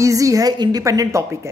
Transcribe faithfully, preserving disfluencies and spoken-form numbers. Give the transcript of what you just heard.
Easy है, independent topic है।